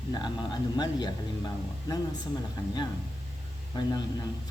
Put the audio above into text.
Na ang mga anomalya halimbawa nang nasa Malacanang or ng